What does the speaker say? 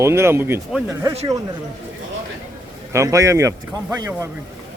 10 lira mı bugün? 10 lira. Her şey 10 lira. Kampanya mı yaptık? Kampanya var bugün.